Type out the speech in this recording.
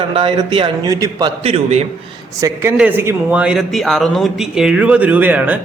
2510 രൂപയും സെക്കൻഡ് AC-ക്ക് 3670 രൂപയാണ്.